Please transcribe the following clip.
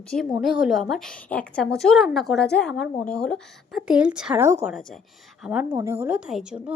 মনে হলো আমার এক চামচেও রান্না করা যায়, আমার মনে হলো, বা তেল ছাড়াও করা যায় আমার মনে হলো, তাই জন্য।